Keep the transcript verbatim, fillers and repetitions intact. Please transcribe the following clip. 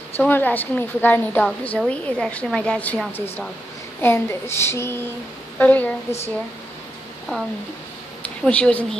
Someone was asking me if we got a new dog. Zoe is actually my dad's fiance's dog. And she, earlier this year, um, when she was in